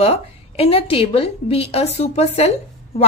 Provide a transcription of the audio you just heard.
In a table be a supercell?